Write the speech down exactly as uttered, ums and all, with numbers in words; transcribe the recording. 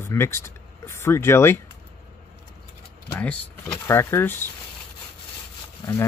Mixed fruit jelly. Nice for the crackers. And then